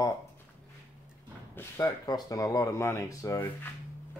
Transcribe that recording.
It start costing a lot of money, so.